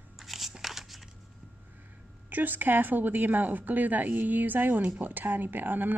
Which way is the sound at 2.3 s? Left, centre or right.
Right.